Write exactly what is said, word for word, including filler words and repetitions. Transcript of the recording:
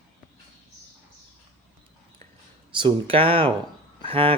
ศูนย์ เก้า ห้า